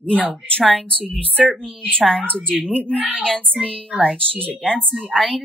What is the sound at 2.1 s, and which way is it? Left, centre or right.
Speech, left.